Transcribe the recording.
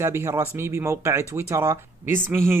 حسابه الرسمي بموقع تويتر باسمه.